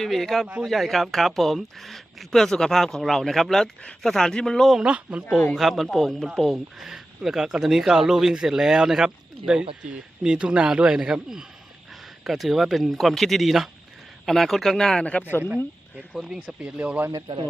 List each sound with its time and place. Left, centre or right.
0.0 s speech: centre
4.8 s speech: right
5.5 s speech: centre
16.2 s speech: centre